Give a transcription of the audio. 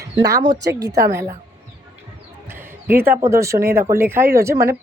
নাম হচ্ছে গীতা মেলা, গীতা প্রদর্শনী। দেখো লেখাই রয়েছে, মানে।